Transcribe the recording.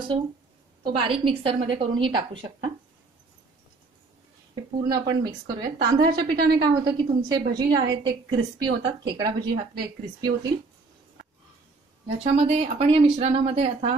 असो, तो बारीक मिक्सरमध्ये करूनही टाकू शकता. हे पूर्ण आपण मिक्स करूया. तांदळाच्या पिठाने काय होतं की तुमचे भजी जे आहेत ते क्रिस्पी होतात, खेकडा भजी आपले क्रिस्पी होतील. ह्याच्यामध्ये आपण या मिश्रणामध्ये आता.